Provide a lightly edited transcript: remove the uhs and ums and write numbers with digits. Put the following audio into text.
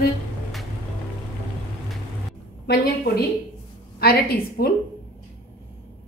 മഞ്ഞൾപ്പൊടി 1/2 ടീസ്പൂൺ.